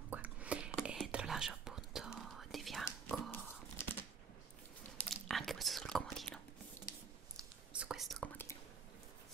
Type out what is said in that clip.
E te lo lascio appunto di fianco anche questo sul comodino, su questo comodino.